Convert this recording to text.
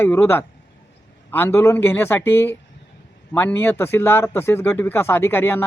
विरोधात आंदोलन घेण्यासाठी माननीय तहसीलदार तसेच गट विकास अधिकारी यांना.